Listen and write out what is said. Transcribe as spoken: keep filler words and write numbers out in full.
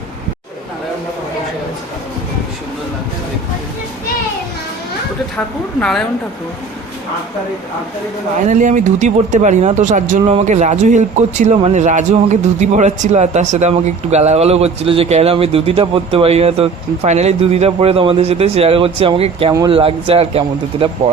নারায়ণ ঠাকুর বসে আছে, সুন্দর লাগছে দেখতে। ওটা ঠাকুর, নারায়ণ ঠাকুর। ফাইনালি আমি ধুতি পরতে পারি না, তো তার জন্য আমাকে রাজু হেল্প করছিল, মানে রাজু আমাকে ধুতি পরাচ্ছিল আর তার সাথে আমাকে একটু গালাগালও করছিল যে কেন আমি ধুতিটা পরতে পারি না। তো ফাইনালি ধুতিটা পরে তোমাদের সাথে শেয়ার করছি আমাকে কেমন লাগছে আর কেমন ধুতিটা পরা।